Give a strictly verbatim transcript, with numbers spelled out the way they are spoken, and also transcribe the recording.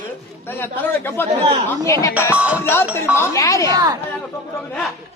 என் தலையோட கெப்பாத்தி தெரியுமா? என்னப்பா? அவர் யார் தெரியுமா? யாரு? டொக்கு டொக்குன்னு.